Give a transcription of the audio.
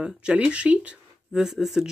Jelly sheet. This is the